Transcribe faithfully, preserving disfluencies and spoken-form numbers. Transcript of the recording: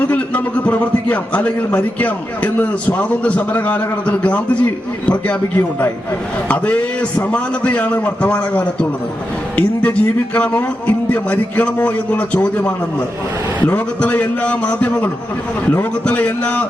ഒന്നുകിൽ നമുക്ക് പ്രവർത്തിക്കാം, അല്ലെങ്കിൽ മരിക്കാം എന്ന് സ്വാതന്ത്ര്യ സമര കാലഘട്ടത്തിൽ ഗാന്ധിജി പ്രഖ്യാപിക്കുകയുണ്ടായി. അതേ സമാനതയാണ് വർത്തമാനകാലത്തുള്ളത്. ഇന്ത്യ ജീവിക്കണമോ ഇന്ത്യ മരിക്കണമോ എന്നുള്ള ചോദ്യമാണെന്ന് ലോകത്തിലെ എല്ലാ മാധ്യമങ്ങളും ലോകത്തിലെ എല്ലാ.